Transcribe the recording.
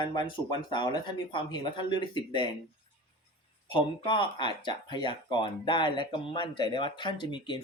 วันศุกร์วันเสาร์และท่านมีความเฮงและท่านเลือกได้10แดง ผมก็อาจจะพยากรณ์ได้และก็มั่นใจได้ว่าท่านจะมีเกณฑ์